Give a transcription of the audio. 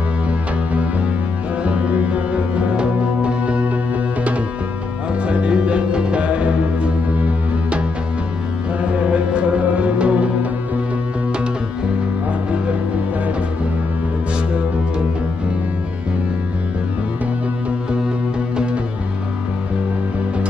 Aan zijn identiteit. Hij heeft genoeg aan identiteit en stilte.